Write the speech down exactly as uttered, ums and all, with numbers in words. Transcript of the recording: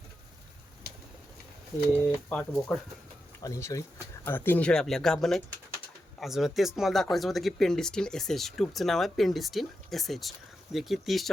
हे पाट बोकड आणि ही शेळी. आता तिन्ही शेळ्या आपल्या गाभण आहेत. अजून तेच तुम्हाला दाखवायचं होतं की पेंडिस्टिन एस एच, ट्यूबचं नाव आहे पेंडिस्टिन एस एच, जे की तीस.